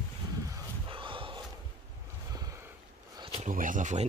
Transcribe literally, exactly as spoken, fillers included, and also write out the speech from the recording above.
I don't know where they've went.